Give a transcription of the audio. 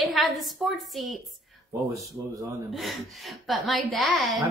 It had the sports seats. What was on them? But my dad.